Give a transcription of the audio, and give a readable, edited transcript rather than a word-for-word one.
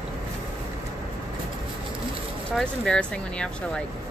It's always embarrassing when you have to like